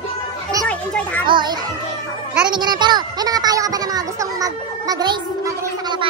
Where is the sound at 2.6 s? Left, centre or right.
Centre.